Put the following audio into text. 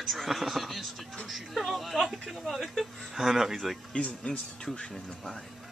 He's an institution in the line. I know, he's like, he's an institution in the line.